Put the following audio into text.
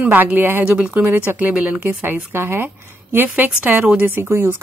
Bag लिया है जो बिल्कुल मेरे चकले बेलन के साइज का है। ये फिक्स्ड है, रोज इसी को यूज।